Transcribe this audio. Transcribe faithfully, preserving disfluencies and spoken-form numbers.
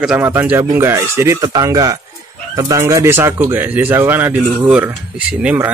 Kecamatan Jabung guys. Jadi tetangga tetangga desaku guys. Desaku kan Adiluhur. Di sini.